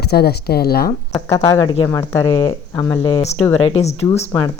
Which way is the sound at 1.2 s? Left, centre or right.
Centre.